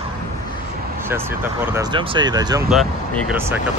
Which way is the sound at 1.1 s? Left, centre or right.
Centre.